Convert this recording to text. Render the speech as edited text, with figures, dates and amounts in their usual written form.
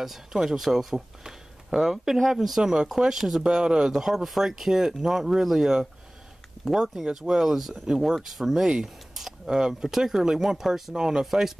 Guys, 22 Soulful. I've been having some questions about the Harbor Freight kit not really working as well as it works for me. Particularly one person on Facebook.